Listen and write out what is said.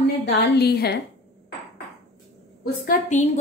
हमने दाल ली है, उसका 3